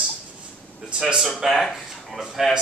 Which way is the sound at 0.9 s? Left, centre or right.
Centre.